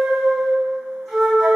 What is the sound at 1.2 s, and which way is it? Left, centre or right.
Flute, centre.